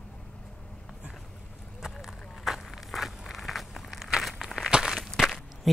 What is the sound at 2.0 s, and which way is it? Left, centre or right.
Walk, centre.